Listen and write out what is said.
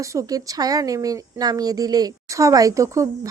শোকের ছায়া নামিয়ে দিলে। সবাই তো খুব।